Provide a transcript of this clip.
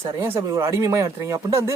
Sir, ஏன் sir ஒரு அடிமை மாதிரி நடத்துறீங்க அப்படின்ட்டு வந்து.